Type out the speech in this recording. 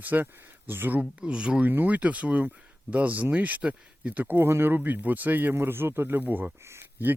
Все зруйнуйте в своєму, да, знищте і такого не робіть, бо це є мерзота для Бога.